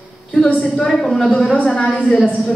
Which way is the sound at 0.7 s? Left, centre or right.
Centre.